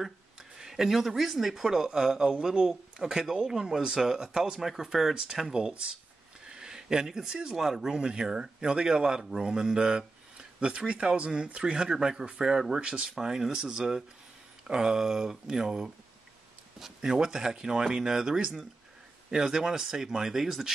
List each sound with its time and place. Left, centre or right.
0.0 s speech: centre
12.8 s speech: right
13.1 s speech: centre